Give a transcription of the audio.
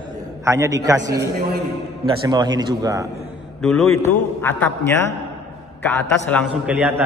Hanya dikasih nggak semewah ini juga. Dulu itu atapnya ke atas langsung kelihatan.